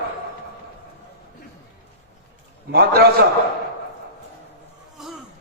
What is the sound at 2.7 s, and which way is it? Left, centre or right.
Speech, right.